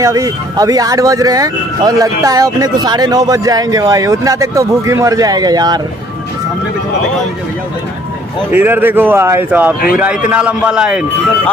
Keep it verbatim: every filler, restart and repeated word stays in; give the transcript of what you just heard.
अभी अभी आठ बज रहे हैं और लगता है अपने को साढ़े नौ बज जाएंगे भाई, उतना तक तो भूख ही मर जाएगा यार। सामने भी थोड़ा दिखा दीजिए भैया, उधर इधर देखो भाई साहब पूरा इतना लंबा लाइन।